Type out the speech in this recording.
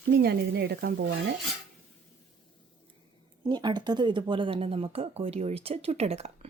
ഇനി ഞാനിതിനെ എടുക്കാൻ പോവാണ്. ഇനി അടുത്തത് ഇതുപോലെ തന്നെ നമുക്ക് കോരി ഒഴിച്ച് ചുട്ടെടുക്കാം.